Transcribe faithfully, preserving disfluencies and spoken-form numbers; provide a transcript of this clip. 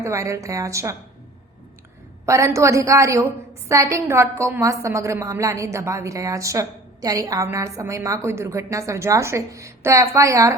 Viral થયા છે, પરંતુ અધિકારીઓ સેટિંગ ડોટ કોમમાં સમગ્ર મામલાને દબાવી રહ્યા છે. ત્યારે આવનાર સમયમાં કોઈ દુર્ઘટના સર્જાશે તો એફઆઈઆર.